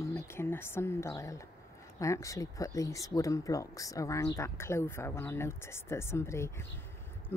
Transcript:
I'm making a sundial. I actually put these wooden blocks around that clover when I noticed that somebody